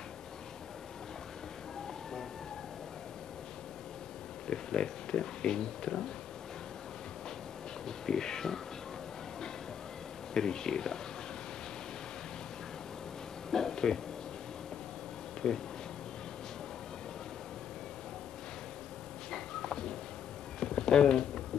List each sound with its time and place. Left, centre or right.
4.5 s speech: centre
7.8 s speech: centre
10.3 s speech: centre
13.5 s a sound: centre
15.4 s speech: centre
19.3 s a sound: centre